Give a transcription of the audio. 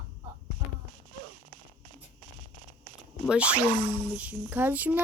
Başım başım. Kardeşim.